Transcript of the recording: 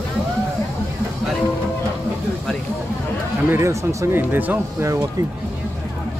हामी रेल सँगसँगै हिँड्दैछौँ। We are walking.